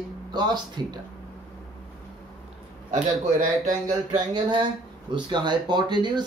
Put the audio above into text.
cos theta. अगर कोई right angle triangle है उसका हाइपोटेन्यूज।